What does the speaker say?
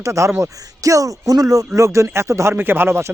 ধর্ম, কেউ কোনো লোকজন এত ধর্মকে ভালোবাসে।